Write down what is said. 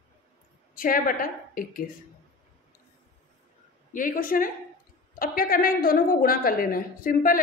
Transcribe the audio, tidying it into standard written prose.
6/21। यही क्वेश्चन है। तो अब क्या करना है, इन दोनों को गुणा कर लेना है, सिंपल।